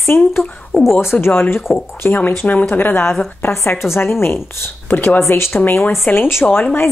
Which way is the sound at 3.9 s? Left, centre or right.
Left.